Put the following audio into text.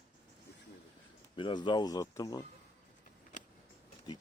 Uçmuyor da kuş. Biraz daha uzattı mı?